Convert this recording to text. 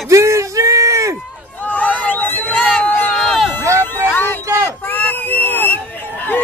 Diži!